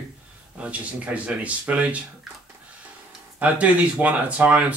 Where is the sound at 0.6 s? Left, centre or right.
Centre.